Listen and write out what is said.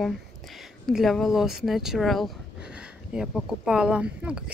Для волос Natural я покупала, ну, как